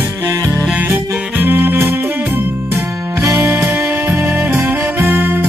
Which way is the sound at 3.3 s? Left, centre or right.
Right.